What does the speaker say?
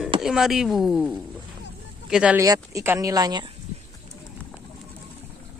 5.000. Kita lihat ikan nilanya.